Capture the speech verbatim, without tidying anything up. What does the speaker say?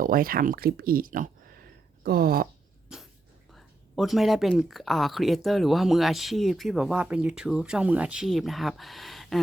ไว้ทำคลิปอีกเนาะ ก็ โอ๊ตไม่ได้เป็นอ่า creator หรือว่ามืออาชีพที่แบบว่าเป็น YouTube ช่องมืออาชีพนะครับ